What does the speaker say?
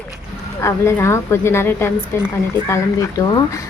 அவ்வளோதான். கொஞ்ச நேரம் டைம் ஸ்பெண்ட் பண்ணிவிட்டு கிளம்பிட்டோம்.